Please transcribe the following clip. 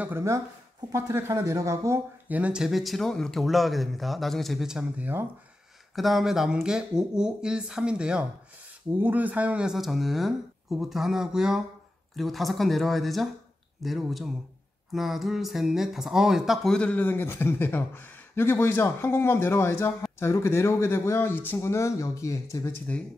그러면 폭파 트랙 하나 내려가고 얘는 재배치로 이렇게 올라가게 됩니다. 나중에 재배치하면 돼요. 그 다음에 남은 게 5513인데요. 5를 사용해서 저는 로봇 하나고요. 그리고 5칸 내려와야 되죠? 내려오죠 뭐. 하나, 둘, 셋, 넷, 다섯. 딱 보여드리려는 게 됐네요. 여기 보이죠? 항공모함 내려와야죠? 자, 이렇게 내려오게 되고요. 이 친구는 여기에 재배치.